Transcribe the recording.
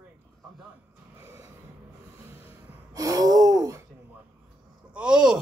I'm done. Oh. Oh.